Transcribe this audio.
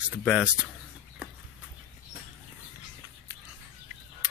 It's the best.